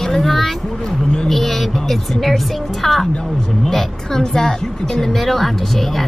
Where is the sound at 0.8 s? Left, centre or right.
Left.